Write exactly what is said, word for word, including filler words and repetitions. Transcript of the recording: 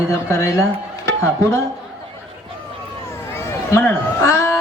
करायला. हा, पुढं म्हणा ना. आ.